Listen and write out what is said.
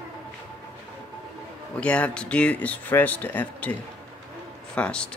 What you have to do is press the F2 fast.